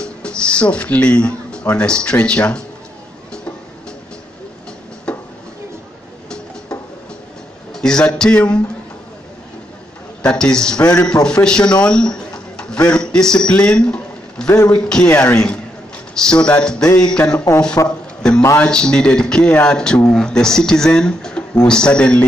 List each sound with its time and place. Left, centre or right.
0.0 s speech: centre
5.1 s a sound: centre
7.7 s a man's voice: centre
10.2 s speech: centre
11.8 s a sound: centre
14.7 s speech: centre
17.5 s speech: left
17.8 s a sound: centre
18.6 s speech: centre